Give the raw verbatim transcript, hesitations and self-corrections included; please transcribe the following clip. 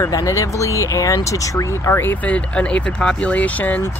Preventatively and to treat our aphid, an aphid population.